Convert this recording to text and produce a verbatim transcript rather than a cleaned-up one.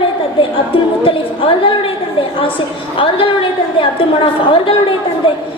தந்தை அப்துல் முத்தலீஃப், அவர்களுடைய தந்தை ஆசிப், அவர்களுடைய தந்தை அப்துல் மனாஃப், அவர்களுடைய தந்தை.